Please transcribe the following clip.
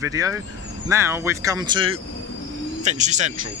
Video. Now we've come to Finchley Central.